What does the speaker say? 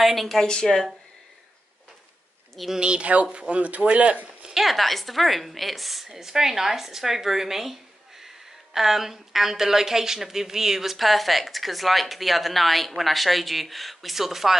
In case you need help on the toilet. Yeah, that is the room. It's very nice, it's very roomy. And the location of the view was perfect because, like the other night when I showed you, we saw the